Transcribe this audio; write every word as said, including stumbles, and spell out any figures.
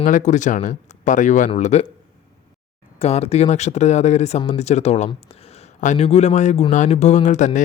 ങ്ങളെക്കുറിച്ചാണ് പറയുവാനുള്ളത്. കാർത്തിക നക്ഷത്ര ജാതകരെ സംബന്ധിച്ചിടത്തോളം അനുകൂലമായ ഗുണാനുഭവങ്ങൾ തന്നെ.